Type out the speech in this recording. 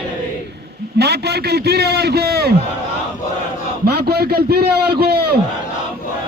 మా కోరికలు తీరే వరకు, మా కోరికలు తీరే వరకు.